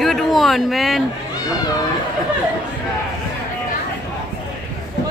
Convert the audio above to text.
Good one, man.